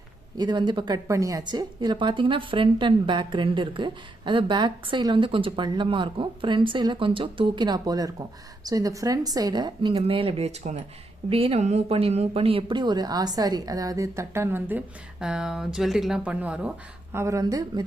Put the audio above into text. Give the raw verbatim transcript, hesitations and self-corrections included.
இது வந்து இப்போ கட் பண்ணியாச்சு. இதில் பார்த்தீங்கன்னா front and back ரெண்டு இருக்குது. அது பேக் சைடில் வந்து கொஞ்சம் பள்ளமாக இருக்கும், ஃப்ரண்ட் சைடில் கொஞ்சம் தூக்கினா போல் இருக்கும். ஸோ இந்த ஃப்ரண்ட் சைடை நீங்கள் மேலே இப்படி வச்சுக்கோங்க. இப்படியே நம்ம மூவ் பண்ணி மூவ் பண்ணி எப்படி ஒரு ஆசாரி, அதாவது தட்டான் வந்து ஜுவல்லரிலாம் பண்ணுவாரோ அவர் வந்து.